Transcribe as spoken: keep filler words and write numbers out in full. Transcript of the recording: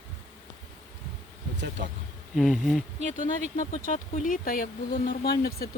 Оце так. Угу. Ні, то навіть на початку літа, як було нормально все, то.